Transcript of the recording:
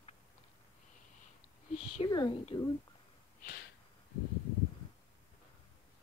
You're shivering, dude.